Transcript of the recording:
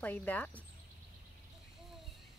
Played that.